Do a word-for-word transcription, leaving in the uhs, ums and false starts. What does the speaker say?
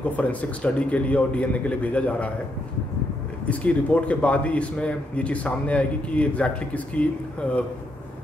को forensic study के लिए और D N A के लिए भेजा जा रहा है। इसकी रिपोर्ट के बाद ही इसमें ये चीज़ सामने आएगी कि एग्जैक्टली किसकी।